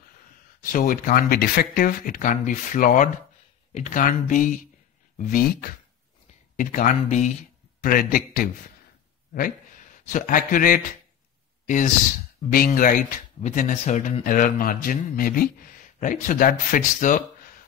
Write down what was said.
So it can't be defective, it can't be flawed, it can't be weak, it can't be predictive, right? So accurate is being right within a certain error margin, maybe, right? So that fits the